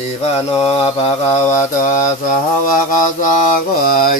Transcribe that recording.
Supaṭipanno bhagavato sāvakasaṅgho,